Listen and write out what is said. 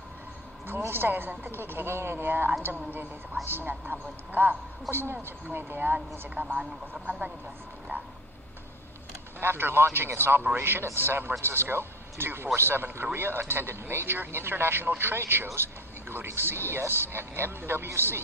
북미 시장에서는 특히 개개인에 대한 안전 문제에 대해서 관심이 많다 보니까 호신용 제품에 대한 니즈가 많은 것으로 판단이 되었습니다. After launching its operation in San Francisco, 247 Korea attended major international trade shows, including CES and MWC.